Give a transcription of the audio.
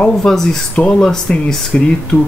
Alvas estolas têm escrito.